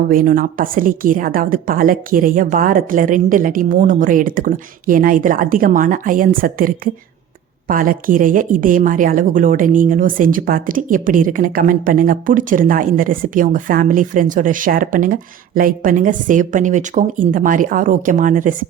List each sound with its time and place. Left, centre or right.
0.1 s speech: right